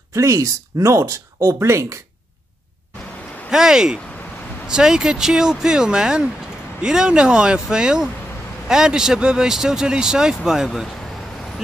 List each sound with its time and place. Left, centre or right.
0.1 s speech: right
3.4 s speech: centre